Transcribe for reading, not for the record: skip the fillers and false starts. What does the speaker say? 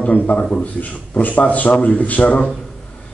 Τον παρακολουθήσω. Προσπάθησα όμως, γιατί ξέρω.